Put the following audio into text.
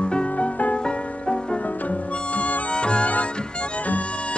(no speech)